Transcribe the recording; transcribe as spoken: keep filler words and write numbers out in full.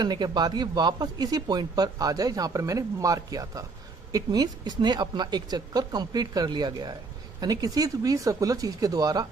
करने के बाद ये वापस इसी पॉइंट पर आ जाए जहां पर मैंने मार्क किया था। It means इसने अपना एक चक्कर कंप्लीट कर लिया गया है। यानी किसी भी सर्कुलर चीज के द्वारा।